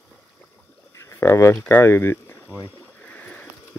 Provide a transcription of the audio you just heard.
Foi a que caiu de. Foi.